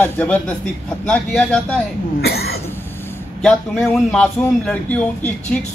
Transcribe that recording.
जबरदस्ती खतना किया जाता है? क्या तुम्हें उन मासूम लड़कियों की चीख?